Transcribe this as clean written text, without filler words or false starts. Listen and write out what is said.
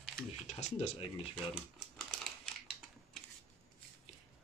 Wie viele Tassen das eigentlich werden.